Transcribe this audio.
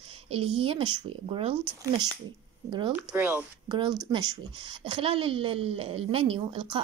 اللي هي مشوي، grilled مشوي، grilled. Grilled. Grilled مشوي. خلال المنيو.